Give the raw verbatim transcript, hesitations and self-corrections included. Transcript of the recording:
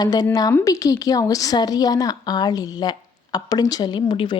அந்த நம்பிக்கைக்கு அவங்க சரியான ஆள் இல்லை அப்படின்னு சொல்லி முடிவு.